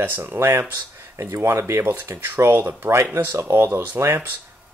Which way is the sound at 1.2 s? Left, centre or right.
Right.